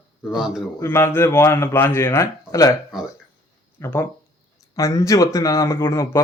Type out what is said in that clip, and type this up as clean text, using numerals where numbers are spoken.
വിമാനത്തിന് പോകും. വിമാനത്തിന് പോകാനാണ് പ്ലാൻ ചെയ്യണേ, അല്ലേ? അതെ. അപ്പം 5:10-നാണ് നമുക്ക് ഇവിടുന്ന്.